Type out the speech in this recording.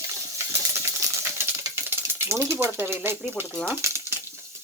நுணுக்கி போட தேவையில்லை, இப்படி போட்டுக்கலாம்.